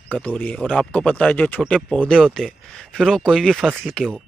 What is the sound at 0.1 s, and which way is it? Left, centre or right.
Speech, left.